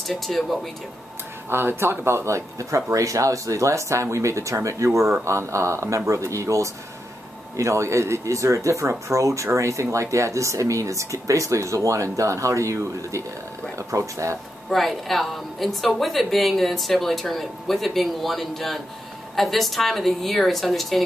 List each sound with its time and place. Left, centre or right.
0.1 s a woman's voice: centre
1.5 s speech: right
14.7 s a woman's voice: centre